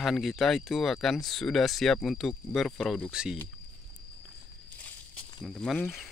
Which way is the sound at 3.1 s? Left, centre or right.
Centre.